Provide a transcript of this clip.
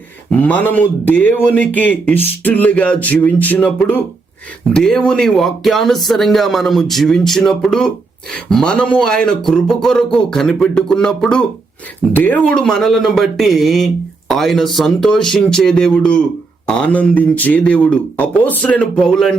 మనము దేవునికి ఇష్టలుగా జీవించినప్పుడు, దేవుని వాక్యానుసారంగా మనము జీవించినప్పుడు, మనము ఆయన కృప కొరకు కనిపెట్టుకున్నప్పుడు దేవుడు మనలను బట్టి ఆయన సంతోషించే దేవుడు, ఆనందించే దేవుడు. అపోస్తలుడైన పౌలు.